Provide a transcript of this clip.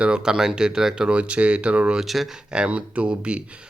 কার 98-এর একটা রয়েছে, এটারও রয়েছে M2B।